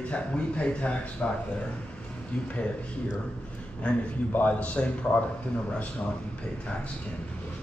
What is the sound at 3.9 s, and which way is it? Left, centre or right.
A man's voice, left.